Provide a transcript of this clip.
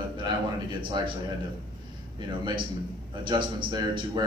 that I wanted to get, so I actually had to, make some adjustments there to where.